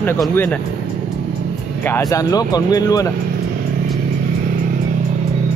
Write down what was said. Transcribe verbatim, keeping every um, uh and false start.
Này còn nguyên này. Cả dàn lốp còn nguyên luôn ạ.